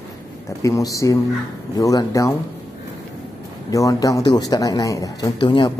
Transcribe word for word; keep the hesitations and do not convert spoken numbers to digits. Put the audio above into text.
Tapi musim dia orang down, dia orang down terus, tak naik-naik dah. Contohnya apa?